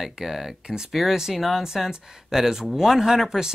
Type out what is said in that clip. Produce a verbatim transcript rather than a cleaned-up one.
Like uh, conspiracy nonsense. That is one hundred percent.